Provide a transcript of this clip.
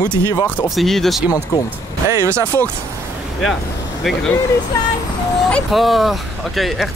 We moeten hier wachten of er hier dus iemand komt. Hé, we zijn fokt. Ja, denk het ook. Jullie zijn fokt. Oh, oké, echt.